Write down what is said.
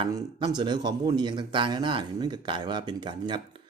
นำเสนอข้อมูลอิหยังต่างๆนานานี่มันก็กลายว่าเป็นการยัด